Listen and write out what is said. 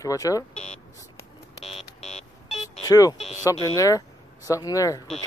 Watch out. Two. There's something in there. Something there.